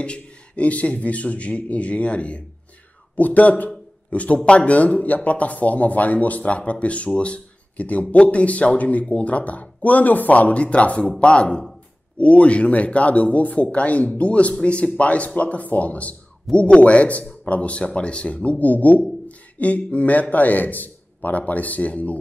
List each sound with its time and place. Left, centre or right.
0.0 s a man's voice: left
18.6 s a man's voice: left